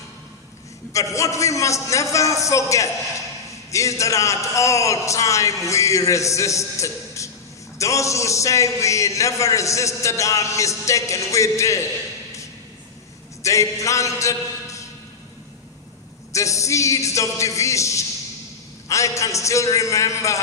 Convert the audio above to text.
But what we must never forget is that at all time we resisted. Those who say we never resisted are mistaken. We did. They planted the seeds of division. I can still remember.